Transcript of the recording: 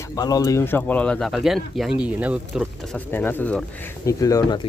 Balonli yumshoq balonlar taqilgan, yangigina bo'lib turibdi. Состояние si zo'r. Nikellar o'rnatilgan.